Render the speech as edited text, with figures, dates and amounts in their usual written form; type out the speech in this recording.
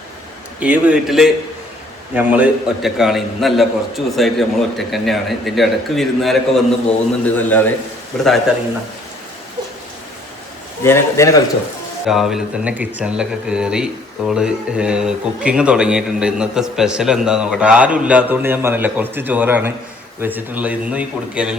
ഈ വീട്ടിൽ നമ്മൾ ഒറ്റക്കാണ്. ഇന്നല്ല, കുറച്ച് ദിവസമായിട്ട് നമ്മൾ ഒറ്റക്ക് തന്നെയാണ്. ഇതിന്റെ ഇടയ്ക്ക് വിരുന്നുകാരൊക്കെ വന്ന് പോകുന്നുണ്ട് എന്നല്ലാതെ. ഇവിടെ താഴ്ത്തിറങ്ങുന്ന ദേന കളിച്ചോ. രാവിലെ തന്നെ കിച്ചണിലൊക്കെ കയറി ഓള് കുക്കിങ് തുടങ്ങിയിട്ടുണ്ട്. ഇന്നത്തെ സ്പെഷ്യൽ എന്താ നോക്കട്ടെ. ആരും ഇല്ലാത്തതുകൊണ്ട് ഞാൻ പറഞ്ഞില്ല, കുറച്ച് ചോറാണ് വെച്ചിട്ടുള്ളത്. ഇന്നും ഈ കുടുക്കയിൽ.